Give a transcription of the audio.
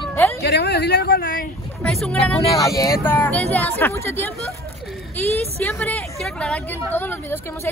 Queremos decirle algo a Nay. Es un gran amigo. Una galleta. Desde hace mucho tiempo. Y siempre quiero aclarar que en todos los videos que hemos hecho.